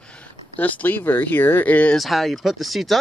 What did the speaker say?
This lever here is how you put the seats up.